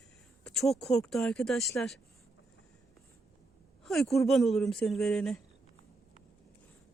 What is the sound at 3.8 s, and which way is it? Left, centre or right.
Speech, centre.